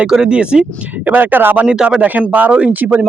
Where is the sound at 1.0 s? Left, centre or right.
Right.